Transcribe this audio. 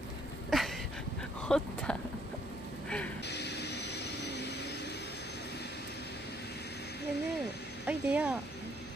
ほった。ねえねえ、おいでよ。